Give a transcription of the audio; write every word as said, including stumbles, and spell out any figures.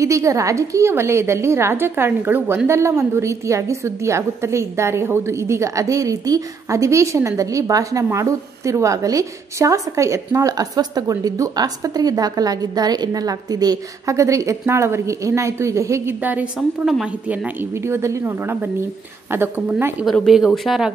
ಇದೀಗ ರಾಜಕೀಯ ವಲಯದಲ್ಲಿ ರಾಜಕಾರಣಿಗಳು ಒಂದಲ್ಲ ಒಂದು ರೀತಿಯಾಗಿ ಸುದ್ದಿಯಾಗುತ್ತಲೇ ಇದ್ದಾರೆ. ಹೌದು, ಇದೀಗ ಅದೇ ರೀತಿ ಅಧಿವೇಶನದಲ್ಲಿ ಭಾಷಣ ಮಾಡುತ್ತಿರುವಾಗಲೇ ಶಾಸಕ ಯತ್ನಾಳ್ ಅಸ್ವಸ್ಥಗೊಂಡಿದ್ದು ಆಸ್ಪತ್ರೆಗೆ ದಾಖಲಾಗಿದ್ದಾರೆ ಎನ್ನಲಾಗ್ತಿದೆ. ಹಾಗಾದರೆ ಯತ್ನಾಳ್ ಅವರಿಗೆ ಏನಾಯಿತು, ಈಗ ಹೇಗಿದ್ದಾರೆ, ಸಂಪೂರ್ಣ ಮಾಹಿತಿಯನ್ನ ಈ ವಿಡಿಯೋದಲ್ಲಿ ನೋಡೋಣ ಬನ್ನಿ. ಅದಕ್ಕೂ ಮುನ್ನ ಇವರು ಬೇಗ ಹುಷಾರಾಗ.